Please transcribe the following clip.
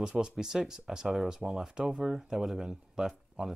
Was supposed to be 6. I saw there was one left over that would have been left on the